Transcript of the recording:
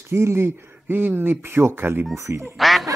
Σκύλοι είναι οι πιο καλοί μου φίλοι.